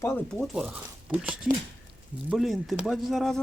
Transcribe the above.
Пали по отворах. Почти. Блін, ти бач, зараза.